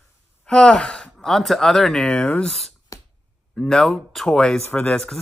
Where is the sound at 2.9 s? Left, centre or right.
Left.